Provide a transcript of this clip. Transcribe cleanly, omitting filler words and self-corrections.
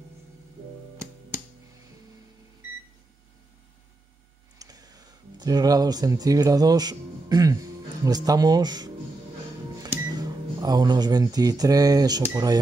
3 grados centígrados. Estamos a unos 23 o por ahí.